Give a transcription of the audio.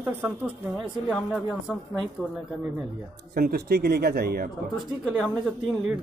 तक संतुष्ट नहीं है, इसीलिए हमने अभी अनशन नहीं तोड़ने का निर्णय लिया। संतुष्टि के लिए क्या चाहिए आपको? संतुष्टि के लिए हमने जो 3 लीड।